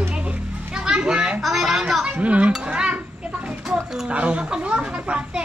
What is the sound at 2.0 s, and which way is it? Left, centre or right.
Speech, right.